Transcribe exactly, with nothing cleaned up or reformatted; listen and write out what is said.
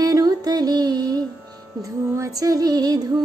नैनों तले धुआं चले धुआं।